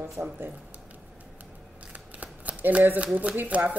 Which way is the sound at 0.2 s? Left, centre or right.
Right.